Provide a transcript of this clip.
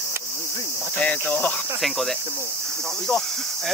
先行で。行こう。